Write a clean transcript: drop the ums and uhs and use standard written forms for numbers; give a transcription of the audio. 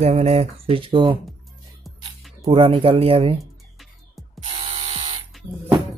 मैंने स्विच को पूरा निकाल लिया अभी।